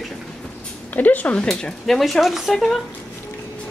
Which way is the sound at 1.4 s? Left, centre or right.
Centre.